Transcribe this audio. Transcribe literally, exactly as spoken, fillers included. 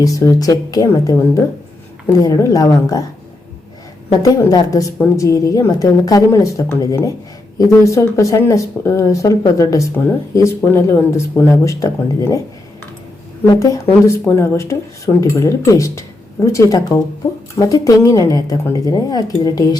Piece ಚಕ್ಕೆ ಮತ್ತು ಒಂದು ಒಂದೆರಡು ಲವಂಗ ಮತ್ತು ಒಂದು ಅರ್ಧ ಸ್ಪೂನ್ ಜೀರಿಗೆ ಮತ್ತು ಒಂದು ಕರಿಮೆಣಸು ತಗೊಂಡಿದ್ದೇನೆ. ಇದು ಸ್ವಲ್ಪ ಸಣ್ಣ ಸ್ಪೂ ಸ್ವಲ್ಪ ದೊಡ್ಡ ಸ್ಪೂನು. ಈ ಸ್ಪೂನಲ್ಲಿ ಒಂದು ಸ್ಪೂನ್ ಆಗುವಷ್ಟು ತಗೊಂಡಿದ್ದೇನೆ. ಮತ್ತು ಒಂದು ಸ್ಪೂನ್ ಆಗುವಷ್ಟು ಶುಂಠಿ ಬೆಳ್ಳುಳ್ಳಿ ಪೇಸ್ಟ್, ರುಚಿ ತಕ್ಕ ಉಪ್ಪು ಮತ್ತು ತೆಂಗಿನೆಣ್ಣೆ ತಗೊಂಡಿದ್ದೇನೆ. ಹಾಕಿದರೆ ಟೇಸ್ಟ್.